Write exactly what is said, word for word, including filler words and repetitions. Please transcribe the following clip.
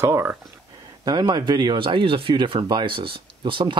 Car. Now in my videos I use a few different vices. You'll sometimes